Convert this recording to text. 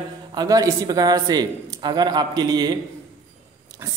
अगर इसी प्रकार से अगर आपके लिए।